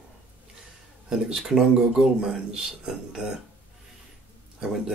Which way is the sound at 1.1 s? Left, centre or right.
Centre.